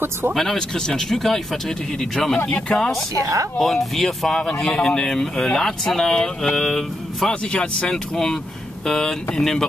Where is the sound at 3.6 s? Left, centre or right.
Centre.